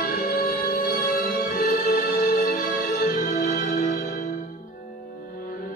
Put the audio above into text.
(no speech)